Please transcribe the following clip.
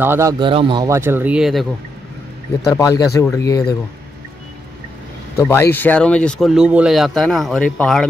ज़्यादा गर्म हवा चल रही है, ये देखो ये तरपाल कैसे उड़ रही है, ये देखो। तो भाई शहरों में जिसको लू बोला जाता है ना, और ये पहाड़।